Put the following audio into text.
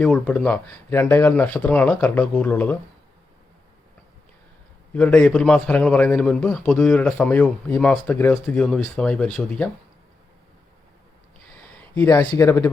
ഉൾപ്പെടുന്ന 2.25 നക്ഷത്രങ്ങളാണ് കർക്കിടകക്കൂറിലുള്ളത്. ഇവരുടെ ഏപ്രിൽ മാസ ഫലങ്ങൾ പറയുന്നതിന് മുൻപ് പൊതുവെ ഇവരുടെ സമയവും ഈ മാസത്തെ ഗ്രഹസ്ഥിതിയും ഒന്ന് വിശദമായി പരിശോധിക്കാം. ഈ രാശിക്കാരെ പറ്റി.